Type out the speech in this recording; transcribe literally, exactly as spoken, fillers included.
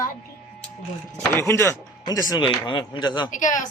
여기 혼자 혼자 쓰는 거야, 이 방을 혼자서. Ikaw.